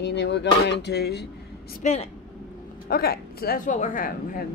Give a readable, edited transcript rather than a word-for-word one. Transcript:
And then we're going to spin it. Okay, so that's what we're having. We're having